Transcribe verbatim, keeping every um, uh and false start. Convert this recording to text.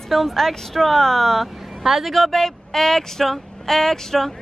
Films Extra. How's it go, babe? Extra, extra.